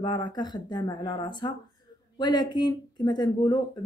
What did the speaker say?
بركة خدامه على راسها. ولكن كما تنقولوا.